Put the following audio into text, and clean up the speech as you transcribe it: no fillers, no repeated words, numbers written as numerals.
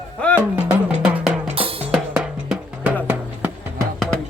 હા.